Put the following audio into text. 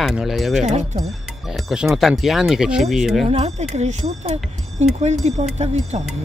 Lei è vero? Certo. Ecco, sono tanti anni che ci vive. Sono nata e cresciuta in quel di Porta Vittoria.